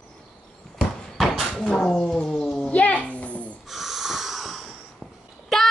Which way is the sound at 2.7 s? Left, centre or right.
Left.